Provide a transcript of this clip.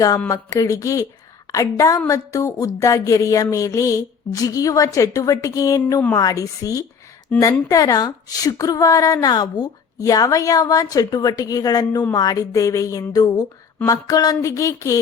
ಮಕ್ಕಳಿಗೆ ಅಡ್ಡ ಮತ್ತು ಉದ್ದ ಗೆರೆಯ ಮೇಲೆ ಜಿಗಿಯುವ ಚಟುವಟಿಕೆಯನ್ನು ಮಾಡಿಸಿ, ನಂತರ ಶುಕ್ರವಾರ ನಾವು ಯಾವ ಯಾವ ಚಟುವಟಿಕೆಗಳನ್ನು ಮಾಡಿದ್ದೇವೆ ಎಂದು ಮಕ್ಕಳೊಂದಿಗೆ.